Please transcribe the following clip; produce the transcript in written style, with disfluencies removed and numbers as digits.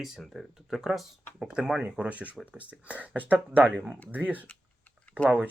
8, 9. Тобто якраз оптимальні хороші швидкості. Значить, так, далі, дві плаваючі.